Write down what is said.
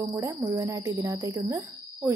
കൂടെ മുഴുവനായിട്ട് ഇതിനകത്തേക്കൊന്ന്.